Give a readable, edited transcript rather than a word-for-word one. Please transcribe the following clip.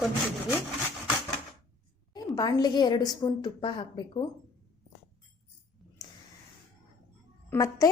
ಕೊಂತಿದ್ದೀವಿ. ಬಾಣಲಿಗೆ 2 spoon ತುಪ್ಪ ಹಾಕಬೇಕು. ಮತ್ತು.